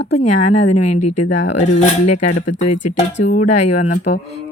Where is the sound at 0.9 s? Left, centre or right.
Left.